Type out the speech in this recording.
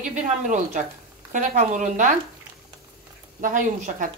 Gibi bir hamur olacak. Krep hamurundan daha yumuşak hatta.